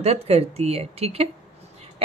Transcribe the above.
मदद करती है, ठीक है।